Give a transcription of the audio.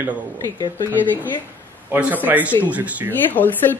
लगा हुआ। ठीक है, तो ये देखिए और इसका प्राइस 260 है। ये होलसेल।